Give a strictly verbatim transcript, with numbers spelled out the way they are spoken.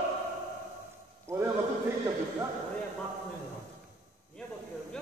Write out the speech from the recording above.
Oraya bakıp tek yapıyorsun ha. Oraya bakmıyorum. Niye bakıyorum biliyor